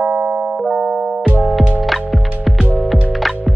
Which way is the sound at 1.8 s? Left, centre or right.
Centre.